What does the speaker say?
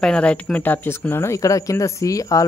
పైన రైట్ మీద ట్యాప్ చేసుకున్నాను. ఇక్కడ కింద సి ఆల్.